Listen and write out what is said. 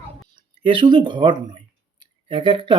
এ শুধু ঘর নয়, এক একটা।